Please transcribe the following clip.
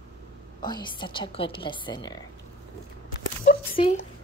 Oh, you're such a good listener. Oopsie.